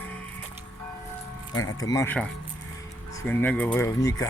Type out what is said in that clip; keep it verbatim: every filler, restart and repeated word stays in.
Pana Tomasza, słynnego wojownika.